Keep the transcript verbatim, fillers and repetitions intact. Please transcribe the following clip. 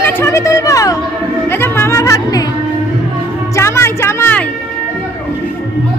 ছবি তুলবো। এই যে মামা ভাগ্নে, জামাই জামাই।